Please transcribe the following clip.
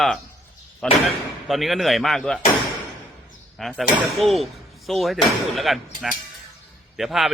ตอนนี้ก็เหนื่อยมากด้วย นะแต่ก็จะสู้สู้ให้ถึงที่สุดแล้วกันนะ เดี๋ยวพาไป